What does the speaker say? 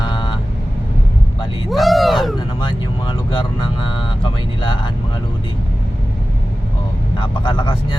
Balita, baha na naman yung mga lugar ng Kamaynilaan, mga lodi. Oh, napakalakas niya.